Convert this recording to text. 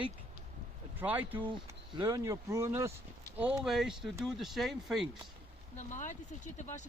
Try to learn your pruners always to do the same things. Намагайтеся вчити ваших